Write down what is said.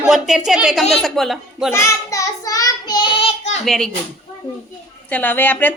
72 છે તો એકમ દશક બોલો, બોલો. 7 દશક 2 એકમ. Very good. ચલો, હવે આપણે.